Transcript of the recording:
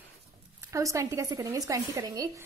अब इसको एंट्री कैसे करेंगे, इसको एंट्री करेंगे।